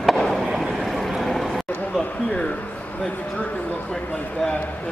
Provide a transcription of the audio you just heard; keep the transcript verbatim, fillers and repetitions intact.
Hold up here, and then if you jerk it real quick like that.